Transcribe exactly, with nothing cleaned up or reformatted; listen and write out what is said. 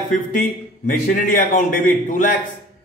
Fifty machinery account debit two lakhs.